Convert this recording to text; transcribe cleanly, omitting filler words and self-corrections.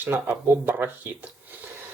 Або брахіт.